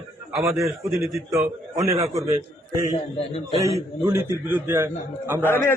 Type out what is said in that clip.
আমাদের প্রতিনিধিত্ব অন্যেরা করবে। এই দুর্নীতির বিরুদ্ধে আমরা।